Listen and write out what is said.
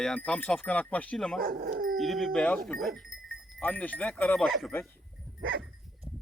Yani tam safkan akbaş değil ama iri bir beyaz köpek. Annesi de karabaş köpek.